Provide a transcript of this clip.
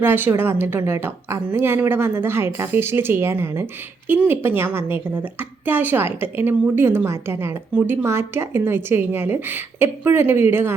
പ്രാവശ്യം ഇവിടെ വന്നിട്ടുണ്ട് കേട്ടോ. അന്ന് ഞാനിവിടെ വന്നത് ഹൈഡ്രാ ഫേഷ്യൽ ചെയ്യാനാണ്. ഇന്നിപ്പം ഞാൻ വന്നേക്കുന്നത് അത്യാവശ്യമായിട്ട് എന്റെ മുടി ഒന്ന് മാറ്റാനാണ്. മുടി മാറ്റുക എന്ന് വെച്ച് കഴിഞ്ഞാൽ എപ്പോഴും എന്റെ വീഡിയോ.